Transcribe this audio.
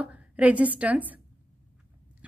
Resistance.